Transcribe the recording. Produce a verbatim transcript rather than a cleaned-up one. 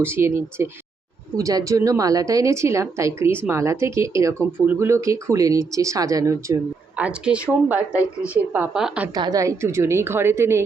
বসিয়ে নিচ্ছে। পূজার জন্য মালাটা এনেছিলাম, তাই ক্রিস মালা থেকে এরকম ফুলগুলোকে খুলে নিচ্ছে সাজানোর জন্য। আজকে সোমবার, তাই ক্রিসের পাপা আর দাদাই দুজনেই ঘরেতে নেই।